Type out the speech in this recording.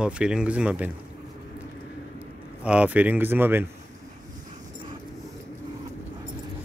Aferin kızıma benim. Aferin kızıma benim.